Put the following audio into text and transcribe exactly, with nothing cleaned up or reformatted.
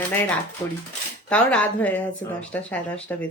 নয় রাত করি, তাও রাত হয়ে গেছে দশটা সাড়ে দশটা বেজে।